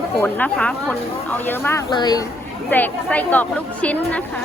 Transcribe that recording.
ฝนนะคะ คนเอาเยอะมากเลย แจกไส้กรอกลูกชิ้นนะคะ